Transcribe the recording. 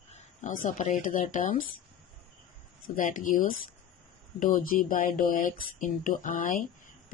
Now separate the terms. So that gives dou g by dou x into I.